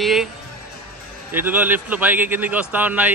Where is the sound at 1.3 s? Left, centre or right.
Centre.